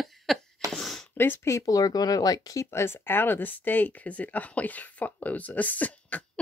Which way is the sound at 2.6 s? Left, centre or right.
Left.